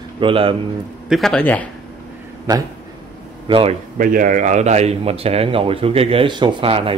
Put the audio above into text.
gọi là tiếp khách ở nhà. Đấy. Rồi bây giờ ở đây mình sẽ ngồi xuống cái ghế sofa này.